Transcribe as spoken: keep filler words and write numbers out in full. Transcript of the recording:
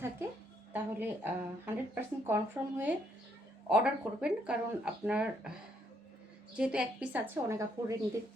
থাকে তাহলে hundred percent confirm হয়ে অর্ডার করবেন, কারণ আপনার যেহেতু এক পিস আছে, অনেক আপুরে নিতে।